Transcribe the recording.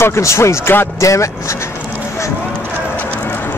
Fucking swings, god damn it.